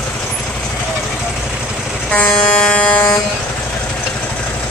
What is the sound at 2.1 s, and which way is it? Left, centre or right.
Air horn, left.